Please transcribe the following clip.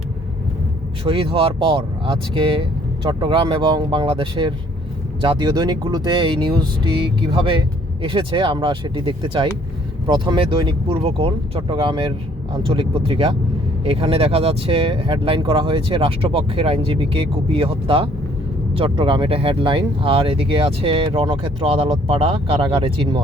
শহীদ হওয়ার পর আজকে চট্টগ্রাম এবং বাংলাদেশের জাতীয় দৈনিকগুলোতে এই নিউজটি কিভাবে এসেছে আমরা সেটি দেখতে চাই। প্রথমে দৈনিক পূর্বকোণ, চট্টগ্রামের আঞ্চলিক পত্রিকা। এখানে দেখা যাচ্ছে হেডলাইন করা হয়েছে, রাষ্ট্রপক্ষের আইনজীবীকে কুপিয়ে হত্যা, চট্টগ্রাম, এটা হেডলাইন। আর এদিকে আছে রণক্ষেত্র আদালত পাড়া, কারাগারে চিন্ময়।